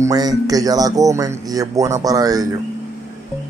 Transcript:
Mes que ya la comen y es buena para ellos.